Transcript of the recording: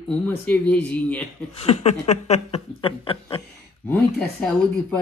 Uma cervejinha. Muita saúde para